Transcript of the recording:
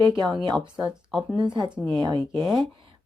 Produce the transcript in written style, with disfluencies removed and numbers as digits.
배경이 없는 사진이에요. 이게.